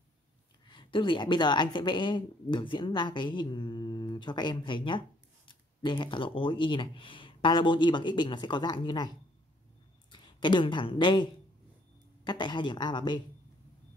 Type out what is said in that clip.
Tức gì bây giờ anh sẽ vẽ biểu diễn ra cái hình cho các em thấy nhé. Đây, hệ tọa độ OXY này. Parabol y bằng x bình nó sẽ có dạng như này. Cái đường thẳng D cắt tại hai điểm A và B.